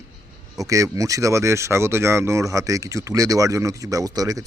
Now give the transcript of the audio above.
ওকে মুর্শিদাবাদের স্বাগত জানানোর হাতে কিছু তুলে দেওয়ার জন্য কিছু ব্যবস্থা রেখেছে?